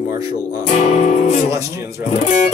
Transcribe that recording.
Martial Celestians rather.